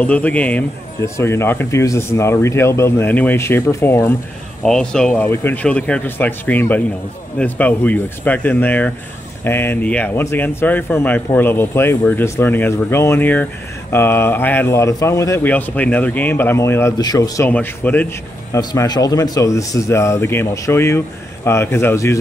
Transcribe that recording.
Of the game, just so you're not confused, this is not a retail build in any way, shape, or form. Also, we couldn't show the character select screen, but you know, it's about who you expect in there. And yeah, once again, sorry for my poor level of play. We're just learning as we're going here. I had a lot of fun with it. We also played another game, but I'm only allowed to show so much footage of Smash Ultimate, so this is the game I'll show you because I was using